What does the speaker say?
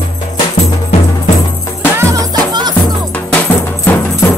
Bravo za Bosnu!